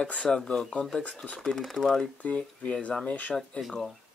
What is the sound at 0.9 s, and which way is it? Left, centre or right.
Speech, left.